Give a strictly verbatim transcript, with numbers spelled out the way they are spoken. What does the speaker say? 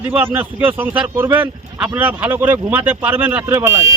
দিব, আপনার সুখে সংসার করবেন, আপনারা ভালো করে ঘুমাতে পারবেন রাত্রেবেলায়।